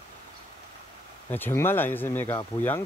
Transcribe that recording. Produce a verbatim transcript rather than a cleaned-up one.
정말 아니습니까? 부양.